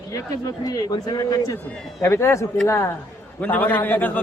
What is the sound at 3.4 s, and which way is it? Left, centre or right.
Speech, centre.